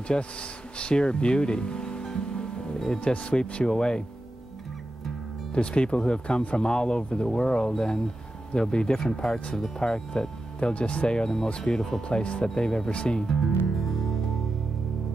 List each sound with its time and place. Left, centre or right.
0.1 s speech: left
5.5 s speech: left
10.6 s speech: left; by 12.2 s centre
12.2 s speech: left
13.7 s music: centre